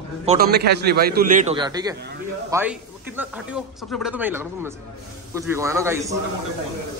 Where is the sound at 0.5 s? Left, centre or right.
Right; by 6.1 s centre.